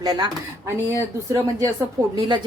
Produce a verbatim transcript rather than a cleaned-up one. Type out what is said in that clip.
आपल्याला. आणि दुसरं म्हणजे असं फोडणीला.